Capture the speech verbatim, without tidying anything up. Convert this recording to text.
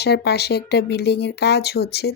পাশে একটা বিল্ডিং এর কাজ হচ্ছে।